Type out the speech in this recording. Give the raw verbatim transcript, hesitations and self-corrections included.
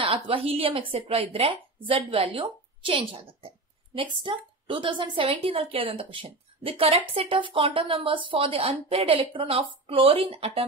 ಅಥವಾ helium etcetera ಇದ್ರೆ Z value change ಆಗುತ್ತೆ. Next two thousand seventeen ಅಲ್ಲಿ ಕೇಳಿದಂತ question, the correct set of quantum numbers for the unpaired electron of chlorine atom.